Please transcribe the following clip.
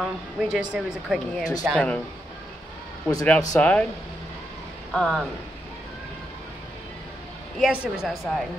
It was a quickie. It was done. Kind of, was it outside? Yes, it was outside.